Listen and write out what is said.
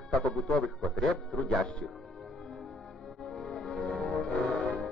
Та побутових потреб трудящих.